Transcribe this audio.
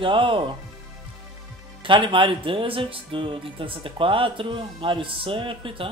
Legal. Kalimari Desert do Nintendo 64, Mario Circuit,